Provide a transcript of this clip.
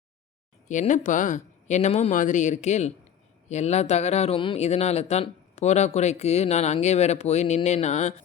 என்னப்பா என்னமோ மாதிரி இருக்கேல்? எல்லா தகராறும் இதனால தான். போராக்குறைக்கு நான் அங்கே வேற போய் நின்னேன்னா.